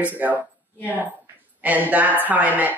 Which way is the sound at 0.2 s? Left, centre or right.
Centre.